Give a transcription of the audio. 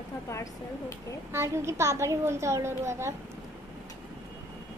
था पार्सल होके। हाँ, क्योंकि पापा के फोन से ऑर्डर हुआ था।